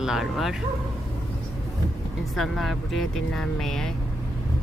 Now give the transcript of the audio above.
Var. İnsanlar buraya dinlenmeye,